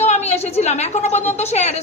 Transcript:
আমি এসেছিলাম, এখনো পর্যন্ত সে।